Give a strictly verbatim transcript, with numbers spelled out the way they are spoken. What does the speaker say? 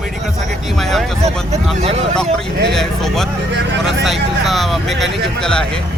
मेडिकलसाठी team आहे आमच्यासोबत. आमचे डॉक्टर घेतलेले आहे सोबत, परत सायकलचा मेकॅनिक घेतलेला आहे.